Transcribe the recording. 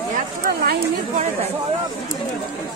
এতটা লাইনের পরে তাই।